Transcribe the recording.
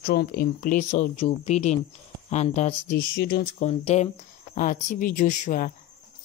Trump in place of Joe Biden and that they shouldn't condemn TB Joshua.